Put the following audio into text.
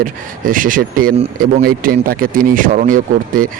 শেষের ট্রেন এবং এই ট্রেনটাকে তিনি স্মরণীয় করতে।